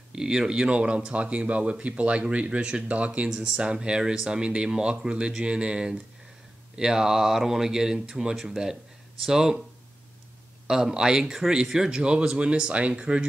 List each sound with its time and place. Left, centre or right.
0.1 s speech: centre
10.7 s speech: centre
11.8 s speech: centre